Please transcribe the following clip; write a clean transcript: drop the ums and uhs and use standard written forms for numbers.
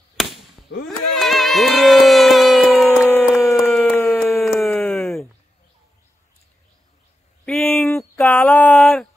Pink color.